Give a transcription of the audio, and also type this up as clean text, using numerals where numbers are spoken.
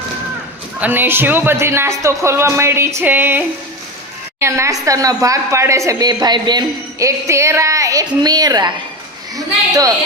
અને શિવ બધી નાસ્તો ખોલવા માંડી છે. અહીંયા નાસ્તાનો ભાગ પાડે છે બે ભાઈ બેન, એક તેરા એક મેરા. તો.